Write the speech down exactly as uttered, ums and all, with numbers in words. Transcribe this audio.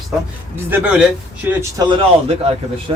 Biz de böyle şöyle çıtaları aldık arkadaşlar.